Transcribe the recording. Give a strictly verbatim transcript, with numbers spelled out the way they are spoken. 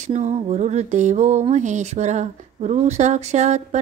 विष्णू गुरुर्देवो महेश्वरा, गुरु साक्षात.